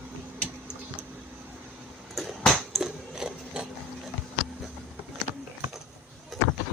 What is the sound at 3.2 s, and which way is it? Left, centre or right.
Wood, centre.